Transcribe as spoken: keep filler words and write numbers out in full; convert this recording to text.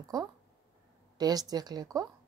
को टेस्ट देख ले को।